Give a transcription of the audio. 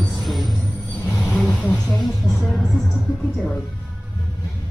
Street. You can change for services to Piccadilly.